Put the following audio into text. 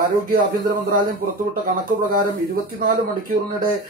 ആരോഗ്യ ആഭ്യന്തര മന്ത്രാലയം പുറത്തുവിട്ട കണക്ക് പ്രകാരം 24 മണിക്കൂറിനിടെ